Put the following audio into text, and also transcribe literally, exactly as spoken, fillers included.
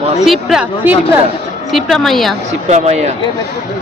Sipra, Sipra, Sipra Maiya. Sipra Maiya.